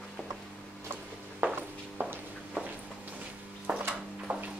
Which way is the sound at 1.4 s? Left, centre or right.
Right.